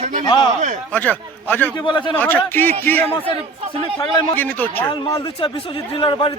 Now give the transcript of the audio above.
হ্যাঁ। আচ্ছা আচ্ছা। কি বলেছেন? আচ্ছা, কি কি মাসের স্লিপ থাকলে কি নিতে হচ্ছে? মাল দিচ্ছে বিশ্বজিৎ ডিলার বাড়ি।